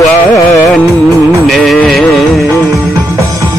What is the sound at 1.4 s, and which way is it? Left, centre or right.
Music, centre.